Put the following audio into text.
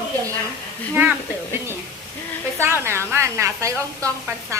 งามเติบเป็นนี่ ไปเศร้าหนามาหนาไซอ่องตองปันสา